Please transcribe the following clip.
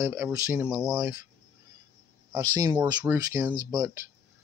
I've ever seen in my life. I've seen worse roof skins, but